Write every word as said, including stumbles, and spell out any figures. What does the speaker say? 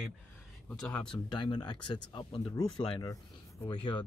Also have some diamond accents up on the roof liner over here.